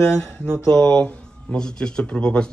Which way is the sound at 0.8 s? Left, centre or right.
Left.